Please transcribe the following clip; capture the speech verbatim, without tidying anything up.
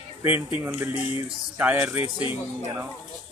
Painting on the leaves, tire racing, you know.